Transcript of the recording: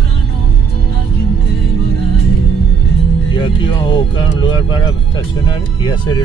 Y aquí vamos a buscar un lugar para estacionar y hacer el